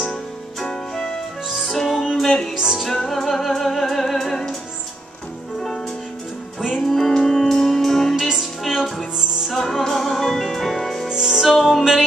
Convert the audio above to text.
So many stars. The wind is filled with song. So many.